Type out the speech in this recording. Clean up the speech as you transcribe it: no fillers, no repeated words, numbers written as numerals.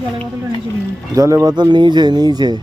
জলের বোতল নিয়েছে।